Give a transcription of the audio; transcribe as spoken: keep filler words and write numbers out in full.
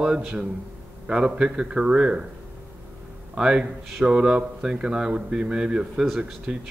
And got to pick a career. I showed up thinking I would be maybe a physics teacher.